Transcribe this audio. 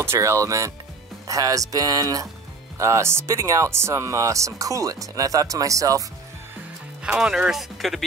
Filter element has been spitting out some coolant, and I thought to myself, how on earth could it be?